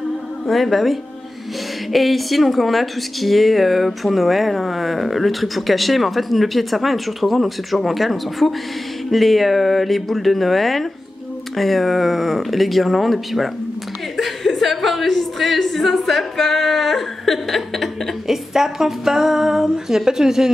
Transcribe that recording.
Ouais, bah oui. Et ici, donc, on a tout ce qui est pour Noël, hein, le truc pour cacher, mais en fait, le pied de sapin est toujours trop grand, donc c'est toujours bancal, on s'en fout. Les boules de Noël, et les guirlandes, et puis voilà. Ça a pas enregistré, je suis un sapin. Et ça prend forme. Il n'y a pas tout.